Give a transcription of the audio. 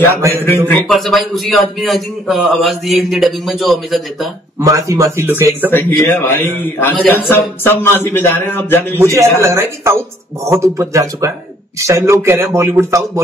यार बेहतरीन। ऊपर से भाई उसी आदमी ने I think आवाज दी है हिंदी डबिंग में जो हमेशा देता है। मासी मासी लुक है एकदम। सही है भाई, आजकल सब मासी पे जा रहे हैं, आप जाने। मुझे ऐसा लग रहा है कि साउथ बहुत ऊपर जा चुका है। शायद लोग कह रहे हैं बॉलीवुड साउथ।